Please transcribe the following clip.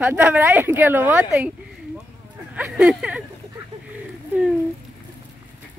Falta Brian que lo boten.